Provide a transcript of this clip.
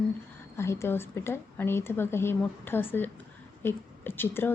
आहे ते हॉस्पिटल. आणि इथं बघा, हे मोठं असं एक चित्र.